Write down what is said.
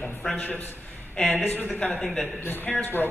Friendships. And this was the kind of thing that his parents were